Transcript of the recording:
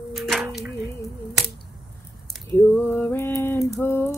Pure and holy.